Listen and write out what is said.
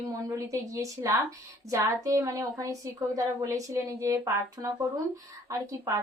মণ্ডলীতে গিয়েছিলাম, যাতে মানে ওখানে শিক্ষক দ্বারা বলেছিলেন যে প্রার্থনা করুন আর কি।